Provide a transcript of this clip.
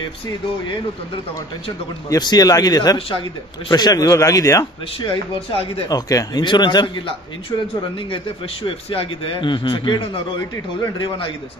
FC ಇದು ಏನು ತೊಂದರೆ ತಗೊಂಡು ಟೆನ್ಷನ್ ತಗೊಂಡು. FC ಎಲ್ಲ ಆಗಿದೆ ಸರ್? ಫ್ರೆಶ್ ಆಗಿದೆ. ಫ್ರೆಶ್ ಆಗಿ ಇವಾಗ ಆಗಿದೆಯಾ? ಫ್ರೆಶ್ 5 ವರ್ಷ ಆಗಿದೆ. Okay, insurance sir? ಇಲ್ಲ, ಇನ್ಶೂರೆನ್ಸ್ ರನ್ನಿಂಗ್ ಐತೆ, ಫ್ರೆಶ್ FC ಆಗಿದೆ. Second owner, 80,000 driven ಆಗಿದೆ.